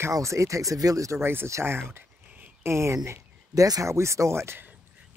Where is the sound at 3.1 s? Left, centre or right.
Right.